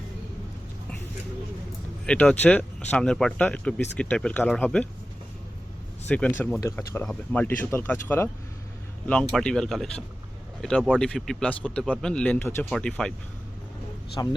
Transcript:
এটা হচ্ছে সামনের পার্টটা, একটু বিস্কিট টাইপের কালার হবে, সিকোয়েন্সের মধ্যে কাজ করা হবে, মাল্টি সুতার কাজ করা, long party wear collection. এটা বডি 50+ করতে পারবেন, লেন্থ হচ্ছে 45। সামনে।